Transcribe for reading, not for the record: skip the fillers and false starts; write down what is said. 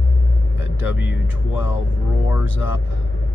That W12 roars up.